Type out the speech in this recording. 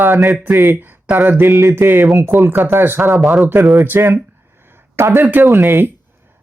নেত্রী তারা দিল্লিতে এবং কলকাতায় সারা ভারতে রয়েছেন, তাদের কেউ নেই।